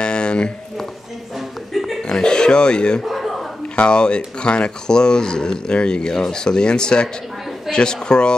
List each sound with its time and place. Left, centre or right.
0.0 s a sound: centre
1.7 s chuckle: centre
2.0 s speech: centre
3.0 s chuckle: centre
3.7 s speech: left